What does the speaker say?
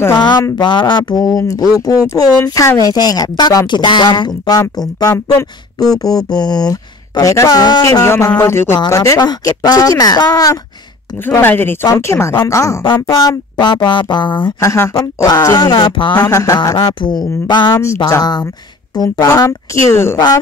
빰바라 붐 부부붐. 사회생활 fuck you다. 뿜빰 뿜빰 뿜 부부붐. 내가 지금 꽤 위험한 걸 들고 있거든. 깝치지 마. 무슨 말들이 저렇게 많을까? 빰빰 빠바바. 하하, 빰빠라 밤바라 붐밤밤 뿜빰. Fuck you.